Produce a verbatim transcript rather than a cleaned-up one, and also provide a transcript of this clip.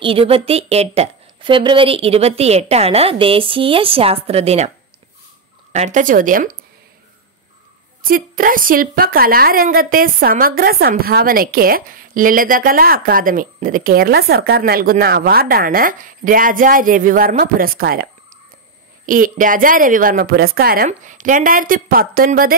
ഇരുപത്തി എട്ട്. ഫെബ്രുവരി ഇരുപത്തിയെട്ടാണ് ദേശീയ ശാസ്ത്ര ദിനം. അടുത്ത ചോദ്യം, ചിത്രശില്പ കലാരംഗത്തെ സമഗ്ര സംഭാവനയ്ക്ക് ലളിതകലാ അക്കാദമി, അതായത് കേരള സർക്കാർ നൽകുന്ന അവാർഡാണ് രാജാ രവിവർമ്മ പുരസ്കാരം. ഈ രാജാ രവിവർമ്മ പുരസ്കാരം രണ്ടായിരത്തി പത്തൊൻപത്.